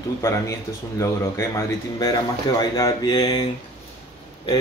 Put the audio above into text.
Para mí esto es un logro, ¿ok? Madrid Timbera, más que bailar bien.